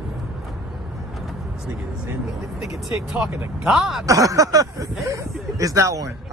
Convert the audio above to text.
This nigga is in. This nigga TikToking to God. It's that one.